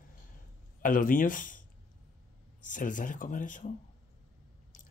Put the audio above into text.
¿A los niños se les da de comer eso?